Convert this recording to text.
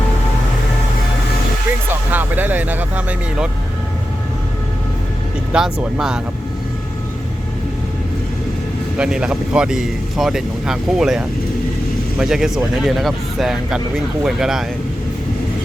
วิ่งสองทางไปได้เลยนะครับ ถ้าไม่มีรถ อีกด้านสวนมาครับ ก็นี่แหละครับเป็นข้อดีข้อเด่นของทางคู่เลยฮะ ไม่ใช่แค่สวนอย่างเดียวนะครับแซงกันวิ่งคู่กันก็ได้